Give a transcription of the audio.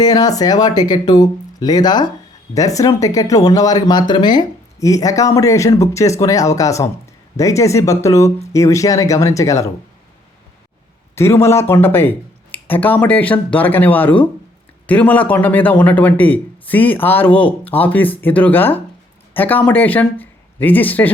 ఏదైనా సేవా టికెట్టు లేదా దర్శనం టికెట్లు ఉన్నవారికి మాత్రమే ఈ అకామిడేషన్ బుక్ చేసుకునే అవకాశం. దయచేసి భక్తులు ఈ విషయాన్ని గమనించగలరు. తిరుమల కొండపై అకామిడేషన్ దొరకని వారు తిరుమల కొండ మీద ఉన్నటువంటి సిఆర్ఓ ఆఫీస్ ఎదురుగా అకామిడేషన్ రిజిస్ట్రేషన్.